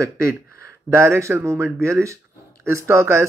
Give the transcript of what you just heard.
Expected. Directional movement bearish. Stock.